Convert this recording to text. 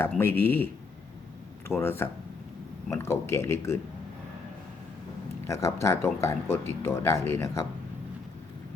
พท์ไม่ดี โทรศัพท์ มันเก่าแก่เหลือเกิน นะครับ ถ้าต้องการก็ติดต่อได้เลยนะครับ